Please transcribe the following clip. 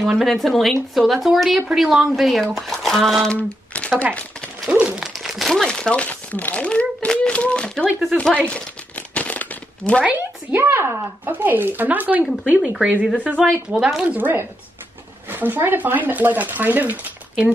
Minutes in length, so that's already a pretty long video. Okay. Ooh, this one like felt smaller than usual. I feel like this is like, right? Yeah. Okay, I'm not going completely crazy. This is like, well, that one's ripped. I'm trying to find like a kind of